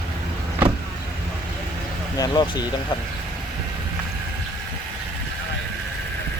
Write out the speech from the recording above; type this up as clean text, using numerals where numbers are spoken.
งานรอบสีทั้งคัน